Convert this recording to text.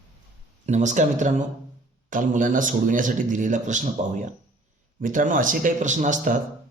नमस्कार मित्रांनो, काल मुलांना सोडविण्यासाठी दिलेला प्रश्न पाहूया. मित्रांनो, असे काही प्रश्न असतात.